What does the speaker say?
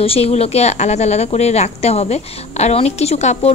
তো সেইগুলোকে আলাদা আলাদা করে রাখতে হবে। আর অনেক কিছু কাপড়।